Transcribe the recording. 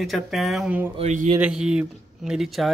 छत पे आया हूँ और ये रही मेरी चाय।